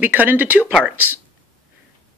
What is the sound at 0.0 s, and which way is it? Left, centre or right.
Speech, right.